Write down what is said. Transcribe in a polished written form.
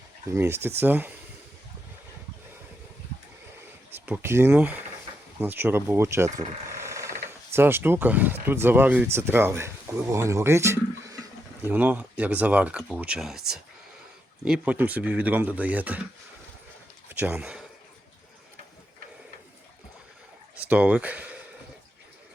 Вміститься. Спокійно. У нас вчора було четверо. Ця штука, тут заварюються трави. Коли вогонь горить, і воно як заварка виходить. І потім собі відром додаєте в чан. Столик.